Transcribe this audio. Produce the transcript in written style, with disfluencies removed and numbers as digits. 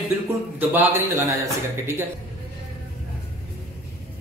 बिल्कुल दबा के नहीं लगाना है ऐसे करके, ठीक है।